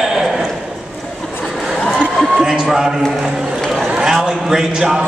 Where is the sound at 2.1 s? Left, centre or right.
Centre.